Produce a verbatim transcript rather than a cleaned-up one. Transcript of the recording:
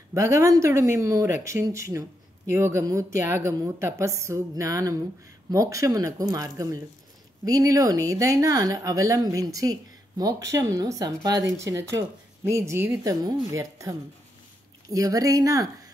భగవంతుడు మిమ్ము రక్షించును. యోగము, త్యాగము, తపస్సు, జ్ఞానము మోక్షమునకు మార్గములు. వీనిలో ఏదైనా అవలంబించి మోక్షమును సంపాదించినచో మీ జీవితము వ్యర్థం. ఎవరైనా